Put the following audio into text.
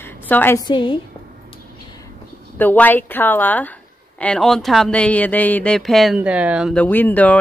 So I see the white color, and on top they paint the window.